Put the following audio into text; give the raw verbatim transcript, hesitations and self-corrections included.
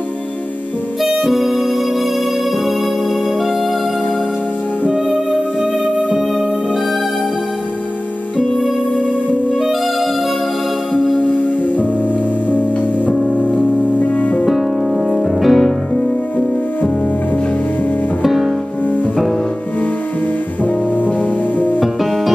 (no speech)